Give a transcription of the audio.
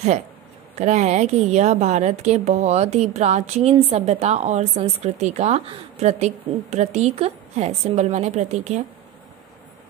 है। कह रहा है कि यह भारत के बहुत ही प्राचीन सभ्यता और संस्कृति का प्रतीक है। सिंबल माने प्रतीक है।